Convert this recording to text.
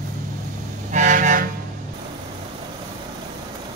(no speech)